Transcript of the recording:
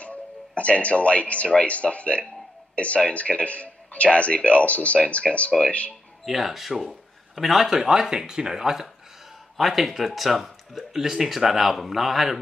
I tend to like to write stuff that it sounds kind of jazzy, but also sounds kind of Scottish. Yeah, sure. I mean, I think that listening to that album, now I had a